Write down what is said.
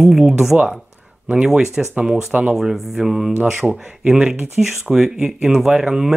Zulu 2. На него, естественно, мы установим нашу энергетическую environmental.